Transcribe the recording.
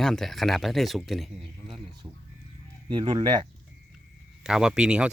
งามแท้ขนาดบ่ทันได้สุกตินี่ นี่มันทันได้สุก นี่รุ่นแรก กะว่าปีนี้เฮา